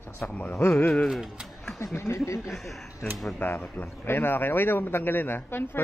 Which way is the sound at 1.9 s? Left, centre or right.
Left.